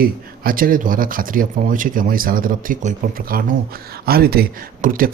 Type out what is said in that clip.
આચાર્ય દ્વારા ખાતરી આપવામાં આવી છે કે અમારી શાળા તરફથી કોઈપણ પ્રકારનું આ રીતે કૃત્ય.